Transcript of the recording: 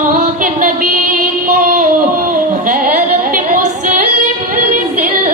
नबी को गैरत मुस्लिम।